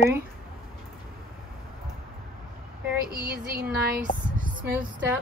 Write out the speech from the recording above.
Very easy, nice, smooth step.